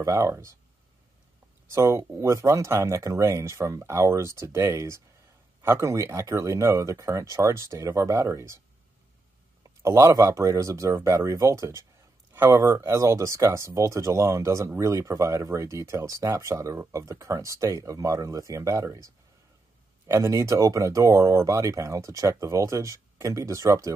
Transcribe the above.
Of hours. So, with runtime that can range from hours to days, how can we accurately know the current charge state of our batteries? A lot of operators observe battery voltage. However, as I'll discuss, voltage alone doesn't really provide a very detailed snapshot of the current state of modern lithium batteries. And the need to open a door or body panel to check the voltage can be disruptive.